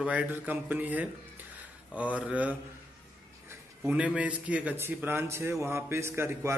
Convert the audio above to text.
Provider company है और पुणे में इसकी एक अच्छी ब्रांच है, वहाँ पे इसका रिक्वायरमेंट।